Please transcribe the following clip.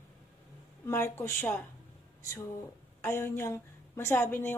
Marcos siya. So, ayaw niyang masabi na yung